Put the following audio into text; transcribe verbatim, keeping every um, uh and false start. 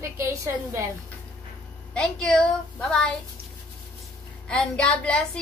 Notification bell. Thank you. Bye-bye. And God bless you.